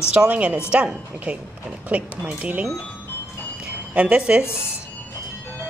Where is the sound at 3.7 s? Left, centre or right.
Right.